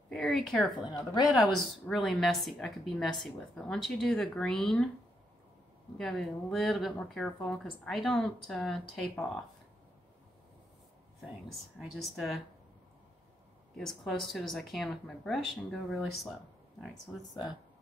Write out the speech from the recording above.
Very carefully. Now the red I was really messy. I could be messy with, but once you do the green, you gotta be a little bit more careful because I don't tape off things. I just get as close to it as I can with my brush and go really slow. All right, so let's